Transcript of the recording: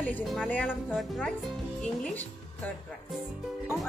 In Malayalam third prize, English third prize. Now